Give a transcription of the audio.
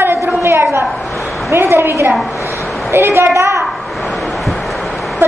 திருமங்கை ஆழ்வார் அப்படின்னு தெரிவிக்கிறார். இது கேட்டா.